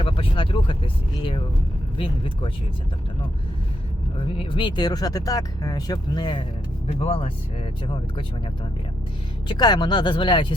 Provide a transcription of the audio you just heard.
Треба починати рухатись, і він відкочується. Тобто, ну, вмійте рушати так, щоб не відбувалось цього відкочування автомобіля. Чекаємо на дозволяючий.